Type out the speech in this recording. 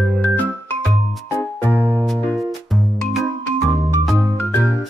(no speech)